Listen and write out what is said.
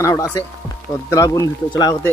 ᱚᱲᱟᱜ ᱥᱮᱫ᱾ ᱛᱚ ᱫᱮᱞᱟ ᱵᱚᱱ ᱱᱤᱛᱚᱜ ᱪᱟᱞᱟᱣ ᱠᱟᱛᱮ᱾